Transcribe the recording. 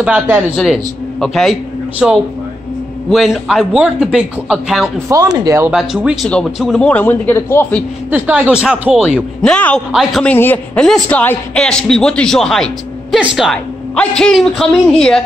About that as it is, okay? So when I worked the big account in Farmingdale about 2 weeks ago at 2 in the morning, I went to get a coffee. This guy goes, how tall are you? Now I come in here and this guy asks me, what is your height? This guy. I can't even come in here.